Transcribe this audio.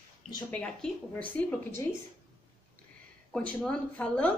Deixa eu pegar aqui o versículo que diz, continuando, falando.